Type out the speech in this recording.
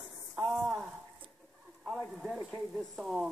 I like to dedicate this song.